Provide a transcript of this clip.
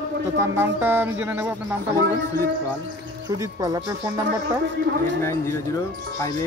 তো তার নামটা আমি জেনে নেবো, আপনার নামটা বলবেন? সুজিত পাল। সুজিত পাল, আপনার ফোন নাম্বারটা? 890058।